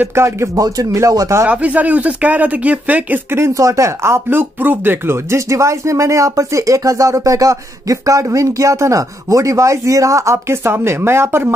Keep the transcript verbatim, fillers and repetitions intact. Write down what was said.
Flipkart gift voucher मिला हुआ था। काफी सारे यूजर्स कह रहे थे कि ये फेक स्क्रीनशॉट है, आप लोग प्रूफ देख लो। जिस डिवाइस में मैंने यहाँ पर से एक हजार रुपए का gift card win किया था ना, वो डिवाइस ये रहा आपके सामने। मैं यहाँ पर।